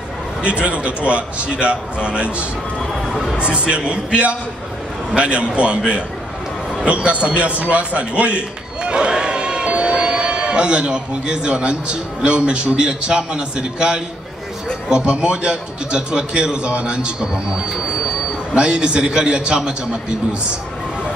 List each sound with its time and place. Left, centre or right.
0.4 s a man's voice: right
3.1 s a sound: centre
3.3 s a man's voice: right
6.9 s a man's voice: right